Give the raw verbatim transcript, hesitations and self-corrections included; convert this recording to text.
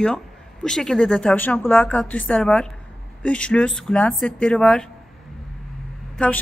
Bu şekilde de tavşan kulağı kaktüsler var. Üçlü sukulent setleri var. Tavşan